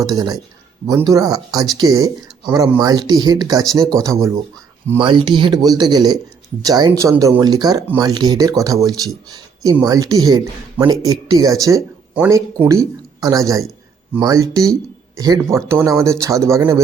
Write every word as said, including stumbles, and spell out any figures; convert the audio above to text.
জানাই। বন্ধুরা, আজকে আমরা মাল্টিহেড গাছ নিয়ে কথা বলবো। মাল্টিহেড বলতে গেলে জায়েন্ট চন্দ্রমল্লিকার মাল্টিহেডের কথা বলছি। এই মাল্টিহেড মানে একটি গাছে অনেক কুঁড়ি আনা যায়। মাল্টি হেড বর্তমানে আমাদের ছাদ বাগানে।